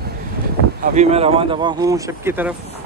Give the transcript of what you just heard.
अभी मैं रवां दवा हूँ शिप की तरफ।